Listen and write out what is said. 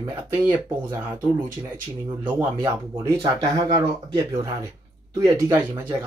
မဲ့အသင်းရဲ့ပုံစံဟာသူတို့လိုချင်တဲ့အခြေအနေမျိုးလုံးဝမရဘူးပေါ့လေ။ဒါတန်ဟတ်ကတော့အပြတ်ပြောထားတယ်။သူ့ရဲ့အဓိကရည်မှန်းချက်က